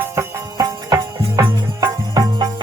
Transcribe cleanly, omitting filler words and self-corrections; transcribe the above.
(no speech)